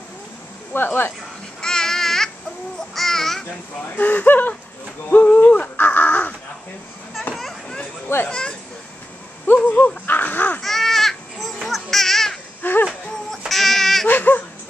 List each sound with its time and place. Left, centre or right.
0.7 s speech: left
1.6 s babbling: centre
2.9 s a child's voice: centre
3.9 s speech: left
5.2 s a sound: left
7.3 s a sound: centre
8.3 s speech: centre
9.7 s speech: left
10.0 s caw: left
10.6 s baby cry: centre
12.6 s a sound: left
13.5 s music: centre
14.0 s speech: left